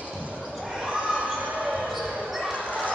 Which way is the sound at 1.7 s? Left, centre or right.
Centre.